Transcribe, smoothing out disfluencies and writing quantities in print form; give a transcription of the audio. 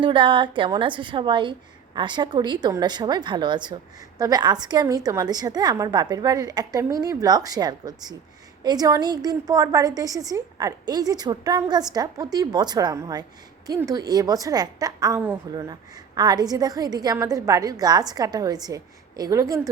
বন্ধুরা, কেমন আছো সবাই? আশা করি তোমরা সবাই ভালো আছো। তবে আজকে আমি তোমাদের সাথে আমার বাপের বাড়ির একটা mini blog share করছি। এই যে অনেক দিন পর বাড়িতে এসেছি, আর এই যে ছোট্ট আম গাছটা প্রতি বছর আম হয়, কিন্তু এবছর একটা আমও হলো না। আর এই যে দেখো, এদিকে আমাদের বাড়ির গাছ কাটা হয়েছে, এগুলো কিন্তু।